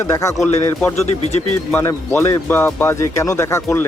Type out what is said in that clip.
দেখা করলেন, এরপর যদি বিজেপি মানে বলে বা যে কেন দেখা করলেন?